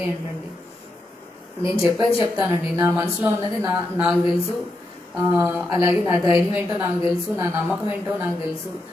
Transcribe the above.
ఏంటండి, నేను చెప్పేది చెప్తానండి. నా మనసులో ఉన్నది నాకు తెలుసు, అలాగే నా ధైర్యం ఏంటో నాకు తెలుసు, నా నమ్మకం ఏంటో నాకు తెలుసు.